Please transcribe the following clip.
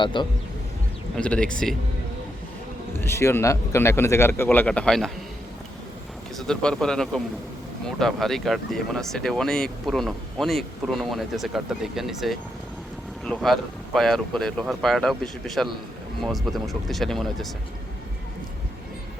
তো আমি যেটা দেখছি শিওর না, কারণ এখন এই জায়গায় আর গলা কাটা হয় না। কিছুদূর পর পর এরকম মোটা ভারী কাঠ দিয়ে মনে হচ্ছে এটা অনেক পুরনো, অনেক পুরনো মনে হইতেছে কাঠটা দেখে। নিচে লোহার পায়ার উপরে, লোহার পায়াটাও বেশি বিশাল মজবুত এবং শক্তিশালী মনে হইতেছে।